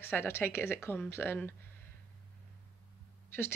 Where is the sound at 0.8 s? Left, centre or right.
Left.